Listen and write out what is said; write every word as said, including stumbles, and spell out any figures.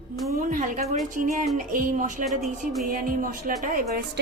নুন, হালকা করে চিনি অ্যান্ড এই মশলাটা দিয়েছি, বিরিয়ানির মশলাটা এভারেস্টে।